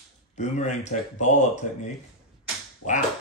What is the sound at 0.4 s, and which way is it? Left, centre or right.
Speech, left.